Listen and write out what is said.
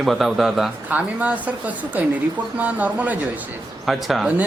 બતાવતા હતા? ખામીમાં સર કશું કંઈ નહીં, રિપોર્ટમાં નોર્મલ જ હોય છે. બંને.